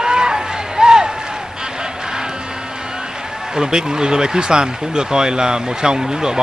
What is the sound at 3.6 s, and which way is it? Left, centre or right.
Speech, right.